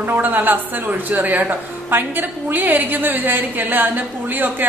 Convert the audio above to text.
കൂടെ നല്ല അസൽ ഒഴിച്ചു കറിയാ കേട്ടോ. ഭയങ്കര പുളിയായിരിക്കും എന്ന് വിചാരിക്കല്ലേ, അതിന്റെ പുളിയൊക്കെ.